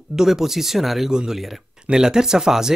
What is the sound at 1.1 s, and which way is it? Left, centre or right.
Speech, centre.